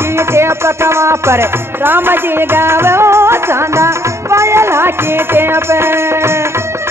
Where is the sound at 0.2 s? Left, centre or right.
Right.